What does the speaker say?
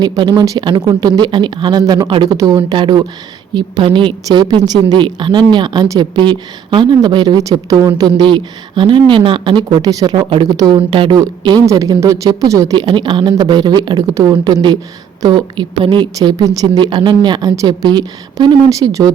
పని మనిషి అనుకుంటుంది అని ఆనందను అడుగుతూ ఉంటాడు. ఈ పని చేపించింది అనన్య అని చెప్పి ఆనంద భైరవి చెప్తూ ఉంటుంది. అనన్యనా అని కోటేశ్వరరావు అడుగుతూ ఉంటాడు. ఏం జరిగిందో చెప్పు జ్యోతి అని ఆనంద భైరవి అడుగుతూ ఉంటుంది. తో ఈ పని చేపించింది అనన్య అని చెప్పి పని మనిషి జ్యోతి.